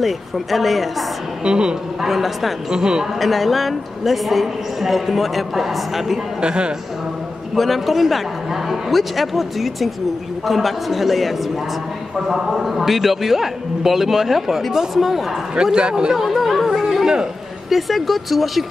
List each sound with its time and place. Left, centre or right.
0.0 s speech: centre
1.4 s a man's voice: right
2.0 s speech: centre
2.7 s speech: centre
3.2 s speech: centre
6.4 s a man's voice: right
7.5 s speech: centre
15.5 s a man's voice: right
16.1 s chatter: centre
17.6 s speech: centre